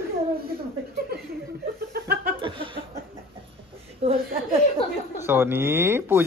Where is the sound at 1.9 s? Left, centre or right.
Right.